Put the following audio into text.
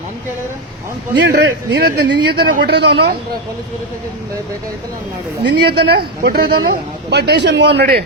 ನೀನ್ ನಿನಗೆ ತಾನೆ ಕೊಟ್ಟಿರೋದು ಅವನು? ಪೊಲೀಸ್ ವೆರಿಫಿಕೇಶನ್ ಬೇಕಾಗಿತ್ತಲ್ಲ, ನಾನು ಮಾಡಿಲ್ಲ. ನಿನ್ಗೆ ತಾನೆ ಕೊಟ್ಟಿರೋದವನು? ಬಾ, ಸ್ಟೇಷನ್ ಹೋಗ್ ನಡಿ.